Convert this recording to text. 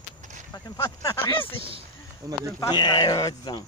Fate un po' atrás. Nie, tam.